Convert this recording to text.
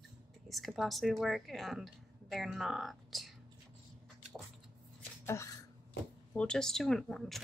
These could possibly work, and they're not. Ugh. We'll just do an orange.